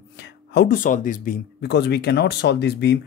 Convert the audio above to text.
How to solve this beam? Because we cannot solve this beam.